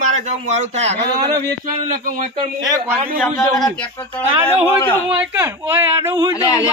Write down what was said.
મારે જવું મારું થાય આગળ. મારે વેચવાનું ન કહું, હું એકર હું એ કોંતીજી આડો હુઈ જઉં. સમજાવો, ટ્રેક્ટર ચડાવી આડો હુઈ જઉં હું એકર. ઓય આડો હુઈ જઉં.